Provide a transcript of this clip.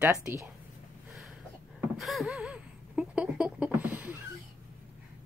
Dusty.